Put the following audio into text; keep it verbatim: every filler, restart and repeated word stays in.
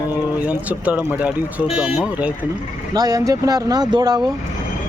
ఎంత చెప్తాడో మరి అడిగి చూద్దాము రైతును. నా ఏం చెప్పినారు నా దూడావు?